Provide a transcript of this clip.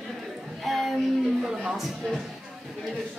Go to hospital.